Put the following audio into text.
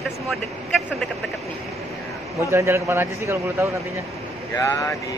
Kita semua dekat sedekat-dekatnya. Mau jalan-jalan kemana aja sih kalau boleh tahu nantinya? Ya di